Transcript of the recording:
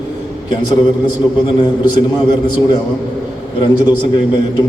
Cancer അവയർനെസ്സിനൊപ്പം തന്നെ ഒരു cinema അവയർനെസ്സും കൂടെ ആവാം. ഒരു 5 ദിവസം കഴിയുമ്പോൾ ഏറ്റവും.